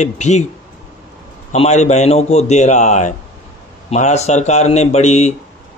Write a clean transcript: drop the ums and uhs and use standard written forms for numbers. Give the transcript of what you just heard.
भीख हमारी बहनों को दे रहा है। महाराष्ट्र सरकार ने बड़ी।